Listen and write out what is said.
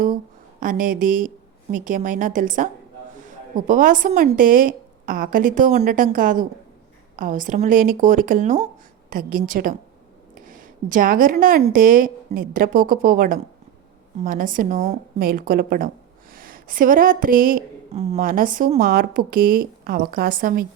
అనేది మీకేమైనా తెలుసా? ఉపవాసం అంటే ఆకలితో ఉండటం కాదు, అవసరం లేని కోరికలను తగ్గించడం. జాగరణ అంటే నిద్రపోకపోవడం, మనసును మేల్కొలపడం. శివరాత్రి మనసు మార్పుకి అవకాశం.